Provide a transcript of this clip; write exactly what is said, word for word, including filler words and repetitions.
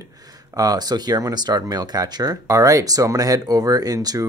Uh, so here I'm gonna start MailCatcher. All right, so I'm gonna head over into